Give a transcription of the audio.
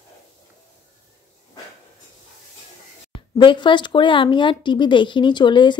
Breakfast করে আমি আর TV দেখিনি, চলে এসে।